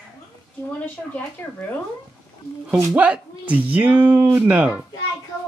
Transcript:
Do you want to show Jack your room? What do you know?